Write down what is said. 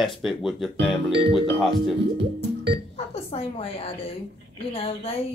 Aspect with your family, with the hostility? Not the same way I do. You know, they.